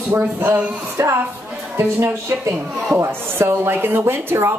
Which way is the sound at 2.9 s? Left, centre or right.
Right.